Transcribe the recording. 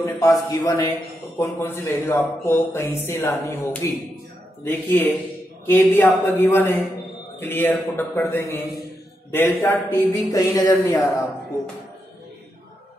अपने पास गिवन है और कौन कौन सी वैल्यू आपको कहीं से लानी होगी। तो देखिए के भी आपका गिवन है, clear put up कर देंगे। डेल्टा टी भी कहीं नजर नहीं आ रहा आपको।